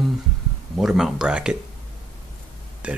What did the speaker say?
Motor mount bracket that